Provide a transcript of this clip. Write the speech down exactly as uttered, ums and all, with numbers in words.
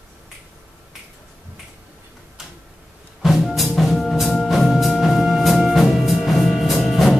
(no speech)